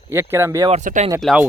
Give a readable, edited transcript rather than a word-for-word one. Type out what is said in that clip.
એક કેરામ બે વાર છટાય ને એટલે આવું.